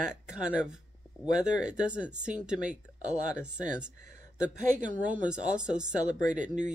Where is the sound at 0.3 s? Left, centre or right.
Centre.